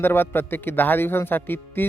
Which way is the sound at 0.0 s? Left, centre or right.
Left.